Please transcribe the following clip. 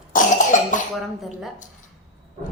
Next எங்கே போகிறோம்னு தெரில.